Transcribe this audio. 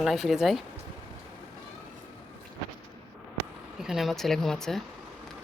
ফিরে যাই। এখানে আমার ছেলে ঘুমাচ্ছে।